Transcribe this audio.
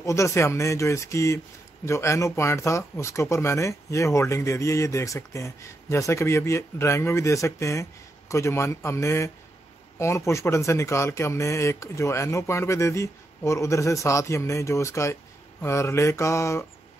उधर से हमने जो इसकी जो NO point था उसके ऊपर मैंने ये होल्डिंग दे दी है, ये देख सकते हैं। जैसा कि अभी ड्राइंग में भी देख सकते हैं कि जो हमने on push button से निकाल के हमने एक जो NO point पे दे दी और उधर से साथ ही हमने जो इसका रिले का।